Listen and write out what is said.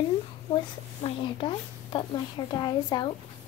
With my hair dye, but my hair dye is out.